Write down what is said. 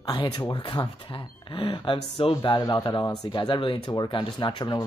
I need to work on that. I'm so bad about that, honestly, guys. I really need to work on just not tripping over